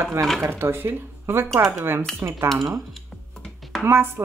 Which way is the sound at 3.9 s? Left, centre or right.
Right.